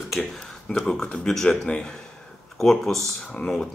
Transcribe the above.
Ну, такой какой-то бюджетный корпус, ну вот.